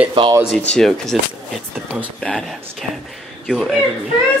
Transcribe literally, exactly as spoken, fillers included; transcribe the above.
It follows you too, because it's it's the most badass cat you'll ever meet.